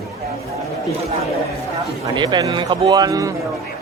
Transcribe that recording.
อันนี้เป็นขบวน